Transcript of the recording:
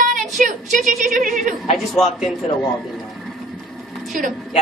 And shoot! Shoot, shoot, shoot, shoot, shoot, shoot! I just walked into the wall, didn't I? Shoot him. Yeah.